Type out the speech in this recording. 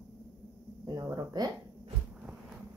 in a little bit.